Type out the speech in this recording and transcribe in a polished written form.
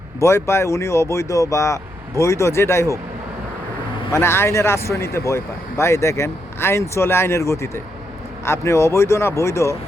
ভয় পায় উনি অবৈধ বা বৈধ যেটাই হোক, মানে আইনের আশ্রয় নিতে ভয় পায়। ভাই দেখেন, আইন চলে আইনের গতিতে। আপনি অবৈধ না বৈধ।